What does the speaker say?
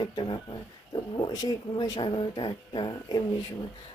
একটা ব্যাপার। তো সেই ঘুমায় 12:30 1টা এমনি সময়।